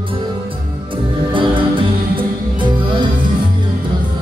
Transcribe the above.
Que para mí no existió.